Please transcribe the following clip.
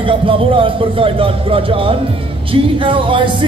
Pelaburan Berkaitan Kerajaan GLIC.